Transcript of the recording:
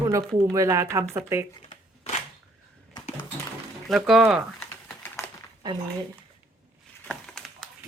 อุณหภูมิเวลาทำสเต็ก แล้วก็ อันนี้